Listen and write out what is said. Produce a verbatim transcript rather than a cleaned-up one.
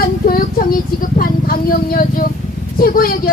교육청이 지급한 강용료 중 최고액.